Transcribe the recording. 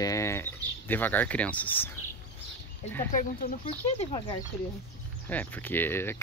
É devagar, crianças. Ele tá perguntando por que devagar, crianças. É, porque